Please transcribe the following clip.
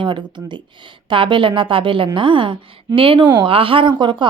అడుగుతుంది. తాబేలన్నా తాబేలన్నా, నేను ఆహారం కొరకు.